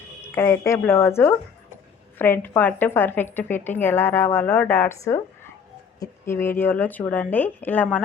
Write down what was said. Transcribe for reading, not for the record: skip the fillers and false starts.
ఇక్కడైతే blouse front part perfect fitting ఎలా రావాలో డాట్స్ ఈ వీడియోలో చూడండి. ఇలా మనం.